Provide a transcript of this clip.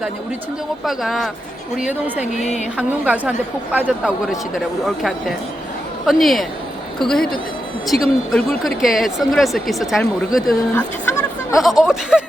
우리 친정 오빠가 우리 여동생이 항용 가수한테 폭 빠졌다고 그러시더래. 우리 올케한테. 언니 그거 해도 지금 얼굴 그렇게 선글라스 끼서 잘 모르거든. 아, 상관없어.